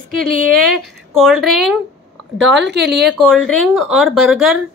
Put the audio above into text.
इसके लिए cold drink, doll के लिए कोल्ड ड्रिंक और बर्गर।